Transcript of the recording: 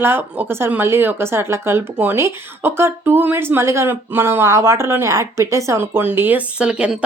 అట్లా ఒకసారి మళ్ళీ ఒకసారి అట్లా కలుపుకొని ఒక 2 మినిట్స్ మళ్ళీ మనం ఆ వాటర్లోనే యాడ్ పెట్టేసాం అనుకోండి, అస్సలకి ఎంత.